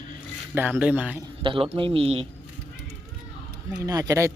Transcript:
ดามด้วยไม้ แต่รถไม่มี ไม่น่าจะได้